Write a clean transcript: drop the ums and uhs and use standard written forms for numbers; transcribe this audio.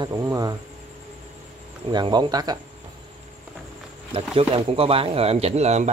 Cũng gần 4 tấc á. Đợt trước em cũng có bán rồi, em chỉnh là em.